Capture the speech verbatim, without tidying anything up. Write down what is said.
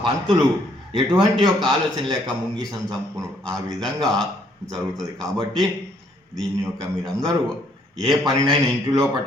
పంతులు ఎటువంటి యొక్క ఆలోచన లేక ముంగిసను చంపుకున్నాడు. ఆ విధంగా జరుగుతుంది. కాబట్టి దీని యొక్క మీరందరూ ఏ పనినైనా ఇంటి లోపల.